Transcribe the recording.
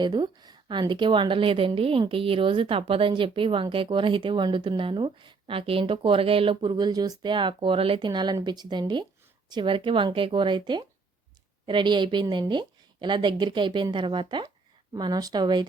అందుకే వండలేదండి. ఇంక ఈరోజు తప్పదని చెప్పి వంకాయ కూర అయితే వండుతున్నాను. నాకేంటో కూరగాయల్లో పురుగులు చూస్తే ఆ కూరలే తినాలనిపించిందండి. చివరికి వంకాయ కూర అయితే రెడీ అయిపోయిందండి. ఇలా దగ్గరికి అయిపోయిన తర్వాత మనం స్టవ్ అయితే